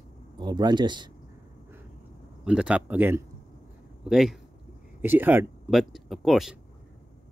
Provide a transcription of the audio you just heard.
All branches on the top again. Okay, is it hard? But of course.